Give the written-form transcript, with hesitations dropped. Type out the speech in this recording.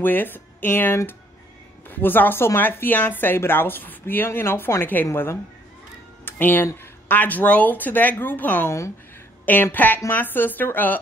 With and was also my fiance, but I was, you know, fornicating with him. And I drove to that group home and packed my sister up.